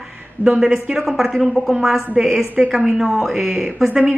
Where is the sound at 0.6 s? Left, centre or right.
Centre.